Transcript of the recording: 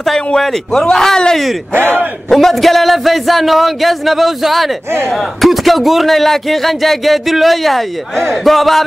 Weeli. War waxaa la yidhi ummad kalena faysaan nohoon geesnaba u socane kudka guurnay, laakiin qanjaa geedi loo yahaye.